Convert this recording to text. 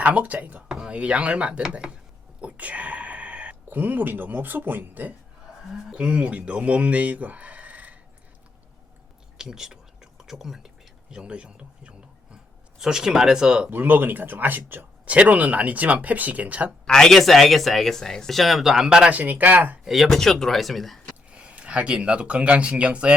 다 먹자 이거. 이거 양 얼마 안 된다 이거. 오차. 국물이 너무 없어 보이는데? 국물이 너무 없네 이거. 김치도 조금만 리필. 이 정도, 이 정도, 이 정도. 솔직히 말해서 물 먹으니까 좀 아쉽죠. 제로는 아니지만 펩시 괜찮? 알겠어, 알겠어, 알겠어, 알겠어. 시청자분도 안 바라시니까 옆에 치워두도록 하겠습니다. 하긴 나도 건강 신경 써야.